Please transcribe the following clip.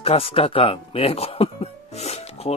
カスカ感。ね、こ